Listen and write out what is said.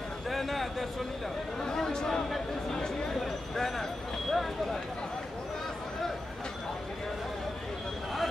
দেয় না, 150 নিলাম। দেয় না।